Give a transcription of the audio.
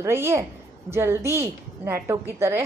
रही है, जल्दी नेटो की तरह।